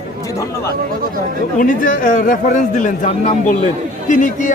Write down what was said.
জি, ধন্যবাদ। উনি যে রেফারেন্স দিলেন, যার নাম বললেন, তিনি কি?